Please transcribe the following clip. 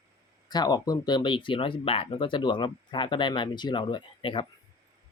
ค่าออกเพิ่มเติมไปอีก 410 บาท มันก็สะดวกแล้วพระก็ได้มาเป็นชื่อเราด้วยนะครับ